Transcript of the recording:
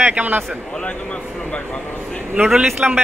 কেমন আছেন? ওয়ালাইকুম আসসালাম ভাই, ভালো আছি। নুরুল ইসলাম ভাই।